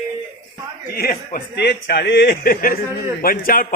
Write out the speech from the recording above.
30, 35, 40, 45.